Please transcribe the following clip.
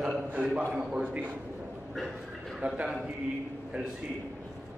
Terlibat dengan politik. Datang GLC.